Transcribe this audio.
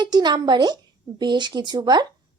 একটি নাম্বারে বেশ কিছুবার।